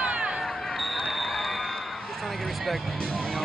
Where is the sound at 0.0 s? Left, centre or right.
Right.